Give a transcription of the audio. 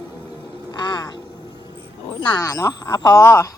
โอ้ยหนาเนาะอ่ะพอ